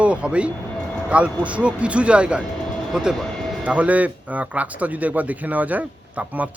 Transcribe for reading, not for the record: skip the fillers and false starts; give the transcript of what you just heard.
হবেই, কাল পরশুও কিছু জায়গায় হতে পারে। তাহলে ক্রাক্সটা যদি একবার দেখে নেওয়া যায়, তাপমাত্রা।